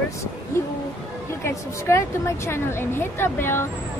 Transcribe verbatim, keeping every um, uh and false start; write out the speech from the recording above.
You you can subscribe to my channel and hit the bell.